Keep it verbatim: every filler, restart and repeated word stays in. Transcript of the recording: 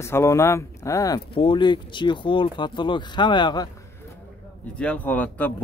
Salon ham, ha, полик, чехол, потолок, hamma yog'i ideal holatda.